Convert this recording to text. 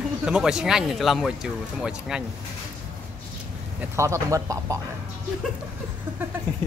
ទៅមុខឲ្យឆ្ងាញ់ច្រឡំមួយជូទៅមុខឲ្យឆ្ងាញ់អ្នកថតទៅមាត់ប៉ក់ប៉ក់។